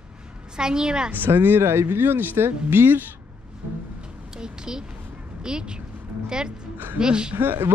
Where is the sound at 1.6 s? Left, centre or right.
Right.